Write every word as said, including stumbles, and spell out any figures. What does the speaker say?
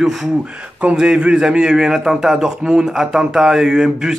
De fou. Comme vous avez vu, les amis, il y a eu un attentat à Dortmund, attentat, il y a eu un bus.